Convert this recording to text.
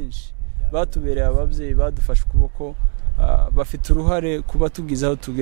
Batubereye ababyeyi, badufashe ukuboko, bafite uruhare kuba tugize aho tugeze.